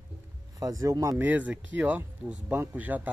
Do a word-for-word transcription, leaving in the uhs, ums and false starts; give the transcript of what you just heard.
Fazer uma mesa aqui, ó. Os bancos já tá.